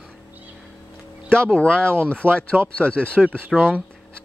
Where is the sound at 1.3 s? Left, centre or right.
Left.